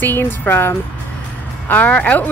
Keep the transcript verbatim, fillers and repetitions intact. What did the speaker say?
Scenes from our outreach.